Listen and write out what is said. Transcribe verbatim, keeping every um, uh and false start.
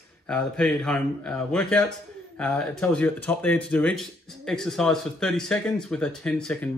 Uh, the P E at Home uh, workouts. Uh, it tells you at the top there to do each exercise for thirty seconds with a ten second